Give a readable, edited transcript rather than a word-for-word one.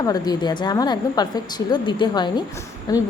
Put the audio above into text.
আবারও দিয়ে দেওয়া যায়। আমার একদম পারফেক্ট ছিল, দিতে হয়নি। আমি।